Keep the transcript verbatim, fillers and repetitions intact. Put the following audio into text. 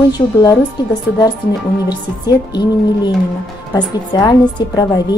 Окончил Белорусский государственный университет имени Ленина по специальности правоведение.